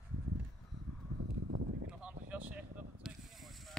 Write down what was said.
Ik kan nog enthousiast zeggen dat het twee keer moet, maar...